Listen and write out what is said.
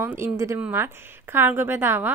indirim var. Kargo bedava.